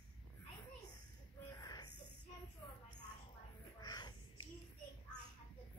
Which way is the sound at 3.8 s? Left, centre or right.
Centre.